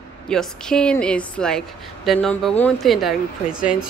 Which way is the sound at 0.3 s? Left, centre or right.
Centre.